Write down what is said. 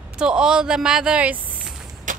To all the mothers.